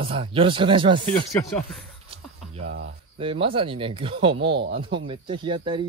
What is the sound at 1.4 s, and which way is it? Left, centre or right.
Speech, centre.